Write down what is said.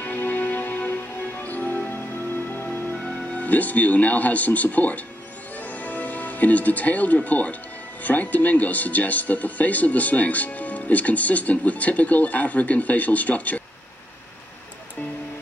This view now has some support. In his detailed report, Frank Domingo suggests that the face of the Sphinx is consistent with typical African facial structure.